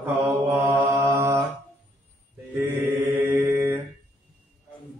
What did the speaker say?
Bhagavāti.